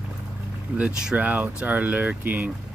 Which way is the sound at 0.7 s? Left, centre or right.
Centre.